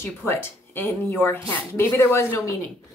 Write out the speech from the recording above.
You put in your hand. Maybe there was no meaning.